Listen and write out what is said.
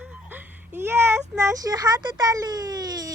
Yes, নাসু, হাতে তালি।